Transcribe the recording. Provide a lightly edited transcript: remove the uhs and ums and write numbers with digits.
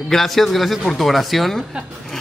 Gracias, gracias por tu oración.